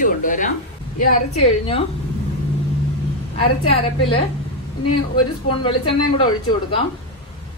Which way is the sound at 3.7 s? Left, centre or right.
Left.